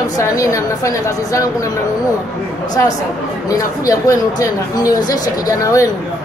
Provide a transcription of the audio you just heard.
Msanii na mnafanya kazi zangu na mnanunua. Sasa ninakuja kwenu tena, mniwezeshe kijana wenu.